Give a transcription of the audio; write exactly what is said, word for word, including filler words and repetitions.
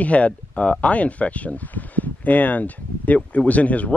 He had uh, eye infections, and it, it was in his